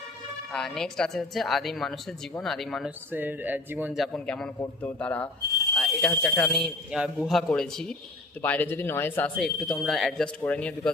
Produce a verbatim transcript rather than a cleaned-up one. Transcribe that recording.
Next আছে হচ্ছে আদিম মানুষের জীবন, আদিম মানুষের জীবনযাপন কেমন করতো তারা। এটা হচ্ছে একটা আমি গুহা করেছি। তো বাইরে যদি নয়েজ আসে একটু তোমরা অ্যাডজাস্ট করে নিও, because.